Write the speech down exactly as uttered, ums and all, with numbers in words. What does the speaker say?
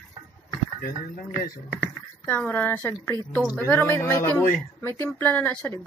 Ganyan lang guys. Oh. Tama na siya prito. Pero may Mm, ganyan lang mga may tim, laboy. may timpla na na siya, di ba?